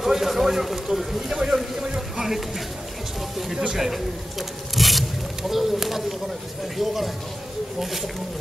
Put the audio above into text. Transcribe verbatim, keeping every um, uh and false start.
動かない。動かない。